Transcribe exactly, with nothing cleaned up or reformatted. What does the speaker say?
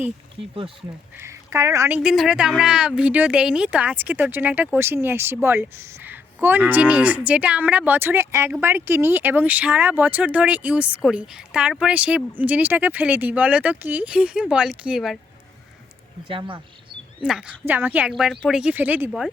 কি প্রশ্ন? কারণ অনেক দিন ধরে তো আমরা ভিডিও দেইনি, তো আজকে তোর জন্য একটা কোশ্চেন নিয়ে আসছি। বল, কোন জিনিস যেটা আমরা বছরে একবার কিনি এবং সারা বছর ধরে ইউজ করি, তারপরে সেই জিনিসটাকে ফেলে দিই, বলো তো কি? বল কি এবার। জামা। না, জামা কি একবার পরে কি ফেলে দিই বল?